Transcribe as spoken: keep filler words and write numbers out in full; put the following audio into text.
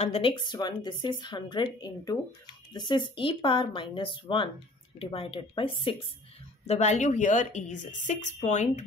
And the next one, this is one hundred into, this is e power minus one divided by six. The value here is six point.